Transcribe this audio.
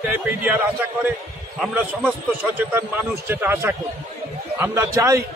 PDR আশা করে, আমরা সমস্ত সচেতন মানুষ সেটা আশা করি। আমরা চাই।